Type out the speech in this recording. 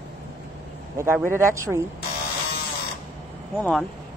They got rid of that tree. Hold on.